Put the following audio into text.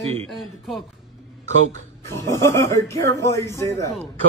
And Coke. Coke. Careful how you say that.